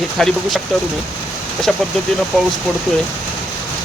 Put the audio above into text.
हे खाली बघू शकता तुम्ही कशा पद्धतीनं पाऊस पडतोय.